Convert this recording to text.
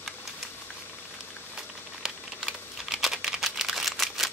(no speech)